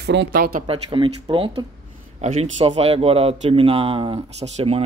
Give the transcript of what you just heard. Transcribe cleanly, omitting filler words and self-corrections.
Frontal tá praticamente pronta. A gente só vai agora terminar essa semana.